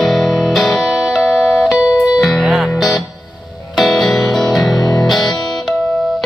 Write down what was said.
Ya.